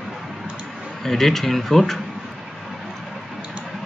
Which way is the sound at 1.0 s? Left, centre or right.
Centre.